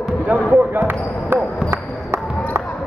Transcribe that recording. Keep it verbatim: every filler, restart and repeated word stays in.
Get down the court, guys. Come on.